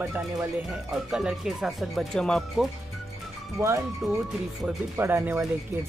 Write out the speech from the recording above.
बताने वाले हैं और कलर के साथ साथ बच्चों हम आपको 1 2 3 4 भी पढ़ाने वाले किड्स।